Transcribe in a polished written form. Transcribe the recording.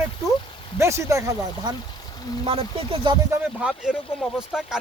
একটু বেশি দেখা যায়, ধান মানে পেকে যাবে যাবে ভাব এরকম অবস্থা।